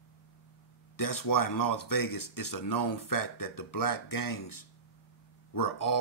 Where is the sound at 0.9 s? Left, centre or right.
Left.